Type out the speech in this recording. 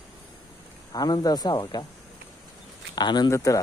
आनंद असावा का? आनंद तर.